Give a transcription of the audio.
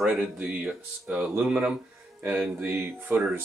Shredded the aluminum, and the footers.